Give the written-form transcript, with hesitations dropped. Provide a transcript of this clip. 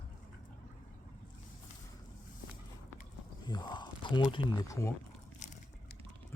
이야, 붕어도 있네, 붕어.